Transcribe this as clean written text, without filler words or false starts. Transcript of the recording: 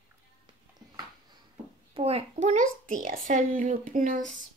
Buenos días, alumnos.